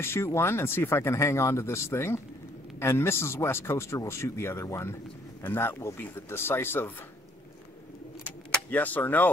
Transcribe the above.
Shoot one and see if I can hang on to this thing, and Mrs. Westcoaster will shoot the other one, and that will be the decisive yes or no.